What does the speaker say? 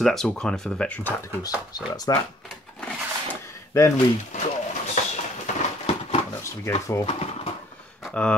So that's all kind of for the veteran tacticals. So that's that. Then we got, what else do we go for?